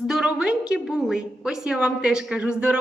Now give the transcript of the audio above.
Здоровенькі були. Ось я вам теж кажу, здоровенькі.